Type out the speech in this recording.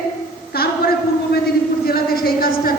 তারপরে পূর্ব মেদিনীপুর জেলাতে সেই কাজটা।